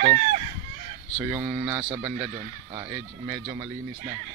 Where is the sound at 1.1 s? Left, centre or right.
Centre.